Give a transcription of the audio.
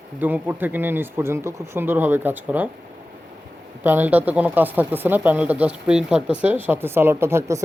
একদম উপর থেকে নিয়ে নিচ পর্যন্ত খুব সুন্দরভাবে কাজ করা। প্যানেলটাতে কোনো কাজ থাকতেছে না, প্যানেলটা জাস্ট প্রিন্ট থাকতেছে, সাথে সালোয়ারটা থাকতেছে।